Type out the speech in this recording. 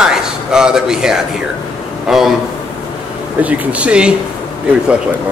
That we had here. As you can see, maybe flashlight.